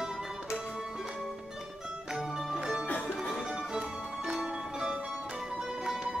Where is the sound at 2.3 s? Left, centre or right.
Centre.